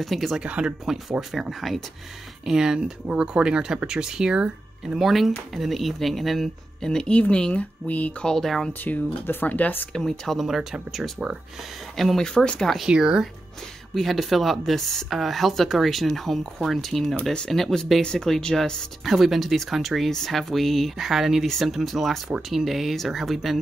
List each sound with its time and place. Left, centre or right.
0.0 s speech: centre
0.4 s speech: right
0.8 s speech: centre
2.4 s speech: centre
4.9 s speech: centre
6.9 s speech: centre
8.2 s speech: centre
8.8 s speech: left
9.9 s speech: centre
10.4 s speech: centre
12.8 s speech: centre
13.9 s speech: centre
17.2 s speech: centre
19.0 s speech: centre